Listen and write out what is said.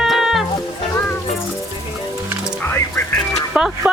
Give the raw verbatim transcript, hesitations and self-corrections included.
Bak.